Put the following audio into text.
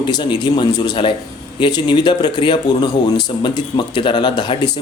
कोटीचा निधी मंजूर झालाय. याची निविदा प्रक्रिया पूर्ण होऊन संबंधित मक्तेदाराला 10 डिसेंबर.